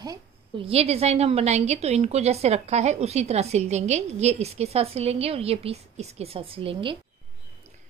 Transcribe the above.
है। तो ये डिज़ाइन हम बनाएंगे तो इनको जैसे रखा है उसी तरह सिल देंगे। ये इसके साथ सिलेंगे और ये पीस इसके साथ सिलेंगे।